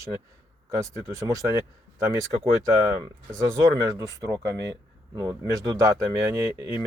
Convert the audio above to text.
Конституции. Может, они там есть какой-то зазор между строками, ну, между датами, они.